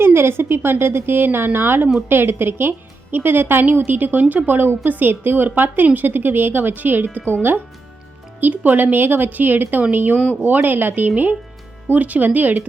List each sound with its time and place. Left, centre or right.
0.0 s speech: right
8.4 s speech: right